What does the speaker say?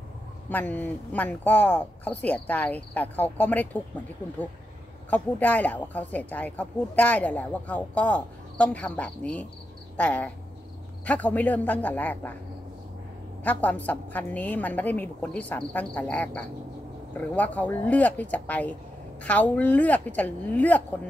มันก็เขาเสียใจ แต่เขาก็ไม่ได้ทุกข์เหมือนที่คุณทุกข์ เขาพูดได้แหละว่าเขาเสียใจ เขาพูดได้แหละว่าเขาก็ต้องทำแบบนี้ แต่ ถ้าเขาไม่เริ่มตั้งแต่แรกล่ะ ถ้าความสัมพันธ์นี้มันไม่ได้มีบุคคลที่สามตั้งแต่แรกล่ะ หรือว่าเขาเลือกที่จะไป เขาเลือกที่จะเลือกคน